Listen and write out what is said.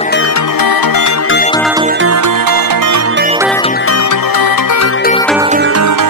(no speech)